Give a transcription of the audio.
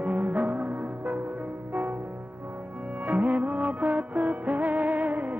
When all but the